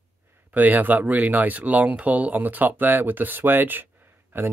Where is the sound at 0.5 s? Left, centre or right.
Right.